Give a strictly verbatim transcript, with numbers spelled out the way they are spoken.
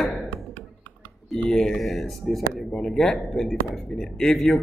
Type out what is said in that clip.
Yes, this one you're gonna get twenty-five minutes. If you